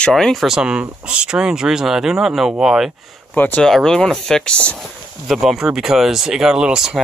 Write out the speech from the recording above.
Shiny for some strange reason. I do not know why, but I really want to fix the bumper because it got a little smashed.